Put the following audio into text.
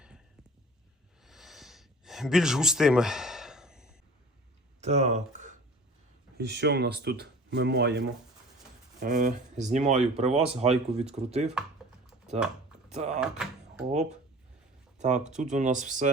Більш густими. Так. І що в нас тут ми маємо? Знімаю при вас, гайку відкрутив. Так, оп. Так, тут у нас все.